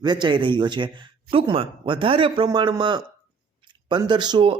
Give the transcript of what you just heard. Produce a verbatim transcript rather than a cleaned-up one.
વેચાઈ રહ્યો છે. ટૂંકમાં વધારે પ્રમાણમાં પંદરસો.